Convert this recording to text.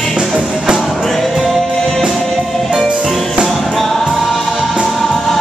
How great is our God.